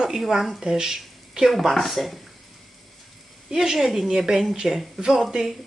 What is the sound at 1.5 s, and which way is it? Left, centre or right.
Speech, centre.